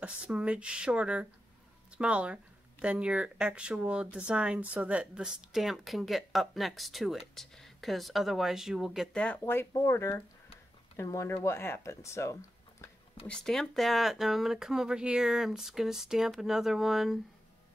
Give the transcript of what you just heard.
A smidge shorter, smaller than your actual design so that the stamp can get up next to it, because otherwise you will get that white border and wonder what happened. So we stamp that. Now I'm going to come over here. I'm just going to stamp another one.